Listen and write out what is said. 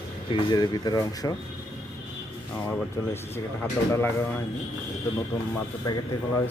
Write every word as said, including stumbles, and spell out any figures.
ফ্রিজের ভিতরের অংশ। আমার আবার চলে এসেছি, এটা হাতলটা লাগানো হয়নি, যেহেতু নতুন মাত্র প্যাকেট থেকে খোলা হয়েছে।